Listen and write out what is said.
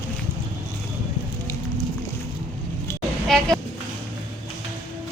একে।